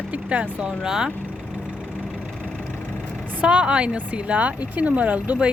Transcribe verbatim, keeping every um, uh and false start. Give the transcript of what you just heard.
Düzelttikten sonra sağ aynasıyla iki numaralı dubayı.